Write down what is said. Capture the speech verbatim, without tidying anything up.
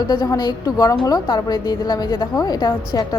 যখন একটু গরম হলো তারপরে দিয়ে দিলাম এই যে দেখো, এটা হচ্ছে একটা।